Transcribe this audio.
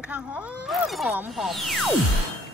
ค่ะหอมหอมหอม